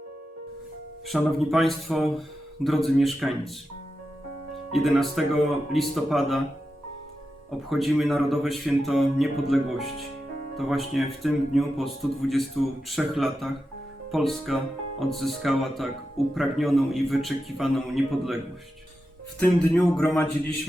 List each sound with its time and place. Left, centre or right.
1.0 s speech: centre
4.7 s speech: centre
7.7 s speech: centre
19.4 s speech: centre